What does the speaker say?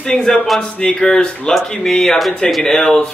Things up on sneakers. Lucky me, I've been taking L's.